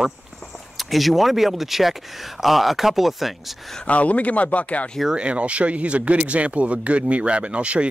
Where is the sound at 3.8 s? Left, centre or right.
Left.